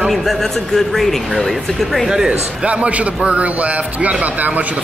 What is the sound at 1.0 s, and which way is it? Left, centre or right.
Speech, centre.